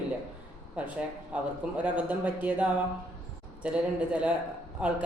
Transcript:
പക്ഷേ അവർക്കും ഒരബദ്ധം പറ്റിയതാവാം. ചിലരുണ്ട്, ചില ആൾക്കാർ.